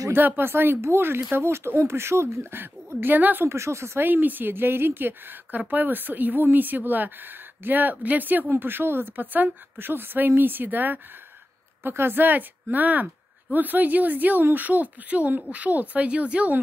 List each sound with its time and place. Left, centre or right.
0.1 s speech: right
3.4 s speech: right
4.0 s a woman's voice: right